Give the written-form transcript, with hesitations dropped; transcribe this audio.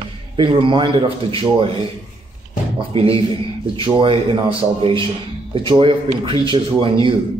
Being reminded of the joy of believing, the joy in our salvation, the joy of being creatures who are new.